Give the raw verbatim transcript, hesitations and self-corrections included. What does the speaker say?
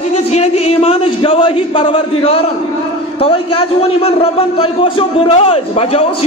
دِژ یِہنٛدِ ایمانٕچ گوٲہی پروردگارن۔ توے کیازِ ووٚن یِمن رۄبن تۄہہِ گوسیو بہٕ رٲضۍ، وجہ اوس۔